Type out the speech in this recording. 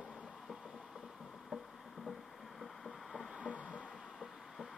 (no speech)